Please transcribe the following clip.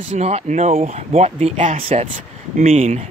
Not know what the assets mean.